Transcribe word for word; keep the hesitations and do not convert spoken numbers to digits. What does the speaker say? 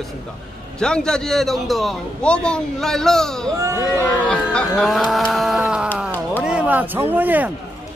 장자지의 동동 오봉 라일러. 와, 우리 막 총무님.